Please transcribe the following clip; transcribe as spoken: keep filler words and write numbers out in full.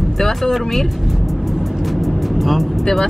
¿Te vas a dormir? ¿Ah? ¿Te vas